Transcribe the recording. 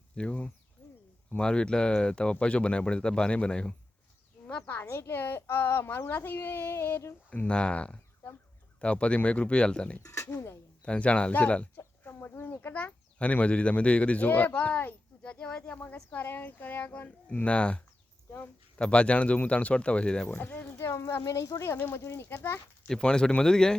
એવું? મારું એટલે તારા પપ્પા જો બનાવ્યું, પણ તારા ભાને બનાવ્યું. માં ભાને એટલે મારું ના થયું એ. ના. તમ? તારા પપ્પાથી એક રૂપિયો હાલતા નહીં. હું નહીં. તને ચાણ હાલે છે લાલ? તો મજૂરી નહીં કરતા? હાની મજૂરી? તમે તો એ કદી જોવા. એ ભાઈ, તું જજે હોય ત્યાં મગજ કર્યા કર્યા કોણ. ના. ચમ? તારા ભા જાણ જો હું તાણ છોડતા હોય છે ત્યાં પણ. અરે તે અમે નહીં છોડી, અમે મજૂરી નહીં કરતા. એ પાણી છોડી મજૂરી ગયા.